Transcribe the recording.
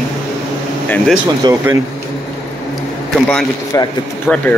And this one's open, combined with the fact that the prep area